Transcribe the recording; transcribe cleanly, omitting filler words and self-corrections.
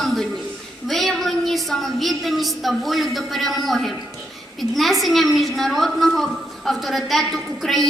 Лондоні, виявлені самовідданість та волю до перемоги, піднесення міжнародного авторитету України.